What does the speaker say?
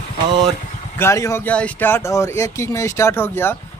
और गाड़ी हो गया स्टार्ट और एक किक में स्टार्ट हो गया।